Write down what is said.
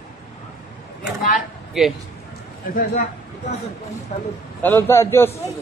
Okay. Salud sa Diyos.